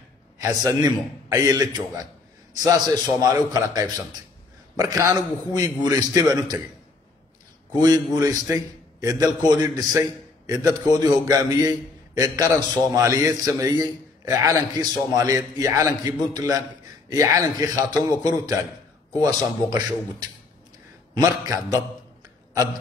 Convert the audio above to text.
Xasadnimo ayay la joogaan. Saasay Soomaali u kala qaybsantay. Marka anigu kuwii guulaystay baan u tegey, kuwii guulaystay ee dalkoodii dhisay, ee dadkoodii hogaamiyey, ee qaran Soomaaliyeed sameeyey, ee calankii Soomaaliyeed iyo calankii Puntland iyo calankii Khaatumo kor u taagay, kuwaasaan booqasho ugu tegay. Marka dad.